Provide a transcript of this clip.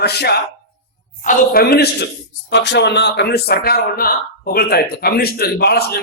Russia ಅದು communist ಪಕ್ಷವನ್ನ, communist ಸರ್ಕಾರವನ್ನ ಹೊಗಳ್ತಾ ಇತ್ತು. ಕಮ್ಯುನಿಸ್ಟ್ ಬಹಳಷ್ಟು.